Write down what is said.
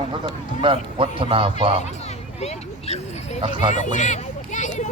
ทางด้านวัฒนาฟาร์ม อะคาเดมี่